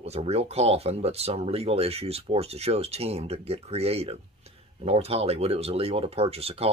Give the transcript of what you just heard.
With a real coffin, but some legal issues forced the show's team to get creative. In North Hollywood, it was illegal to purchase a coffin.